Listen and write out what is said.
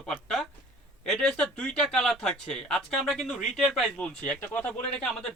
দোপাট্টা। এই ড্রেসটা দুইটা কালার থাকছে। আজকে আমরা কিন্তু রিটেল প্রাইস বলছি। একটা কথা বলে রেখে, আমাদের।